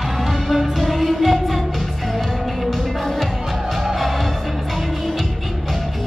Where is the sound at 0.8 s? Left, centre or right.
Centre.